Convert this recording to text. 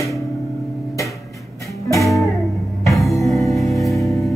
(no speech)